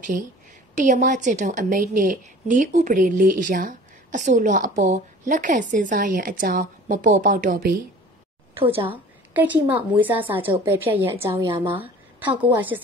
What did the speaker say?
ဖြင့် တရားမကျင့်ထုံးအမိန့်နှင့် နည်းဥပဒေလေးအရ အဆိုလွှာအပေါ် လက်ခံစဉ်းစားရန်အကြောင်း မပေါ်ပေါက်တော့ပေ။ ထို့ကြောင့် ကိတ္ထိမမွေးစားစာချုပ်ပယ်ဖျက်ရန်အကြောင်းအရာမှာ 1980